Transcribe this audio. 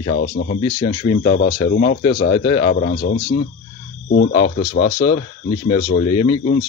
Aus. Noch ein bisschen schwimmt da was herum auf der Seite, aber ansonsten und auch das Wasser nicht mehr so lehmig und